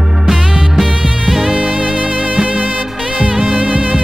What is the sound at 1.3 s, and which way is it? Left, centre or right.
Music, centre.